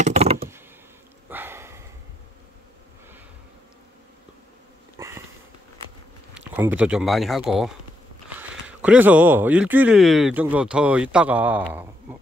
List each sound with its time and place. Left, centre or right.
0.0 s computer keyboard: right
1.3 s sniff: centre
4.9 s sniff: centre
6.3 s speech: centre